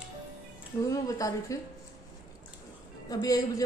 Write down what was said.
वो भी मैं बता रही थी, अभी 1 बजे।